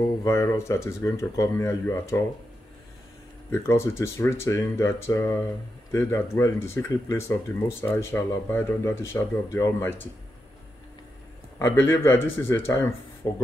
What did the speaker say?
Virus that is going to come near you at all, because it is written that they that dwell in the secret place of the Most High shall abide under the shadow of the Almighty. I believe that this is a time for